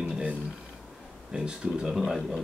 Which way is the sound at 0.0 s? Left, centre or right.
Centre.